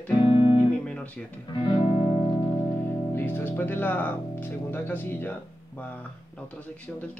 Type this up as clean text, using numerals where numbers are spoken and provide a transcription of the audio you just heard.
Y mi menor 7. Listo, después de la segunda casilla va la otra sección del